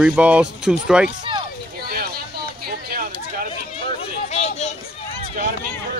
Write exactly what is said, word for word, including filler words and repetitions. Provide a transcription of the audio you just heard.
Three balls, two strikes. Full count. Full count. It's got to be perfect. It's got to be perfect.